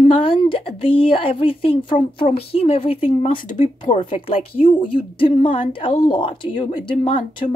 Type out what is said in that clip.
The everything from him, everything must be perfect. Like you demand a lot, you demand too